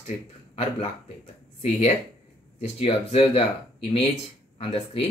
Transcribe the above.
Strip or block paper. See here, just you observe the image on the screen.